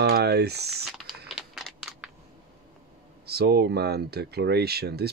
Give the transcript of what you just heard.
Nice. Soulman Declaration. This